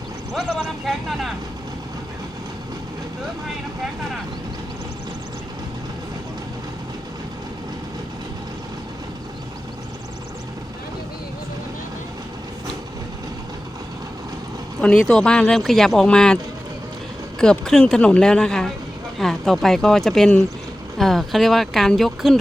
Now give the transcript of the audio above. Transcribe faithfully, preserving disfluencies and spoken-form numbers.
เบิร์ดระวังน้ำแข็งนั่นน่ะ เติมให้น้ำแข็งนั่นน่ะ ตอนนี้ตัวบ้านเริ่มขยับออกมา เกือบครึ่งถนนแล้วนะคะอ่าต่อไปก็จะเป็นเอ่อเขาเรียกว่าการยกขึ้น